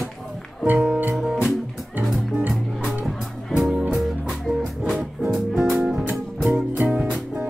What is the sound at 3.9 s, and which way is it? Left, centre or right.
Music, centre.